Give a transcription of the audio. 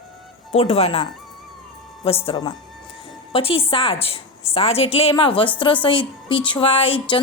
પોઢવાના વસ્ત્રમાં. પછી સાજ. સાજ એટલે એમાં વસ્ત્ર સહિત પીછવાઈ.